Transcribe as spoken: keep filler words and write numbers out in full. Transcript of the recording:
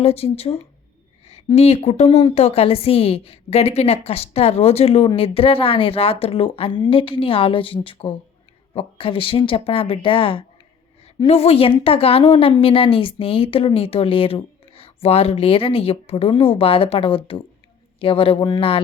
ఆలోచించు. నీ కుటుంబంతో కలిసి గడిపిన కష్ట రోజులు, నిద్ర రాని రాత్రులు అన్నిటినీ ఆలోచించుకో. ఒక్క విషయం చెప్పనా బిడ్డ, నువ్వు ఎంతగానో నమ్మిన నీ స్నేహితులు నీతో లేరు. వారు లేరని ఎప్పుడూ నువ్వు బాధపడవద్దు. ఎవరు ఉన్నా.